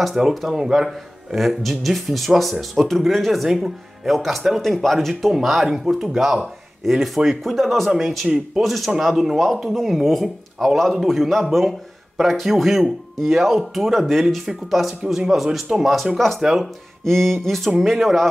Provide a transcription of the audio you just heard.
Castelo que está num lugar de difícil acesso. Outro grande exemplo é o Castelo Templário de Tomar, em Portugal. Ele foi cuidadosamente posicionado no alto de um morro, ao lado do rio Nabão, para que o rio e a altura dele dificultasse que os invasores tomassem o castelo, e isso melhorava